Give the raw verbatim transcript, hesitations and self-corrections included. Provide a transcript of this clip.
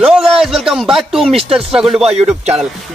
Hello guys, welcome back to Mister Struggle Boy YouTube channel.